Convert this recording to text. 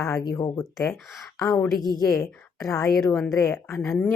ಆಗಿ ಹೋಗುತ್ತೆ. ಆ ಹುಡುಗಿಗೆ ರಾಯರು ಅಂದರೆ ಅನನ್ಯ.